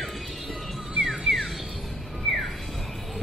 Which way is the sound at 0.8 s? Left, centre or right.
Right.